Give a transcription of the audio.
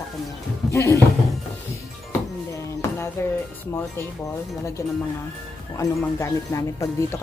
Kanya. And then, another small table. Lalagyan ng mga kung ano mang gamit namin pag dito.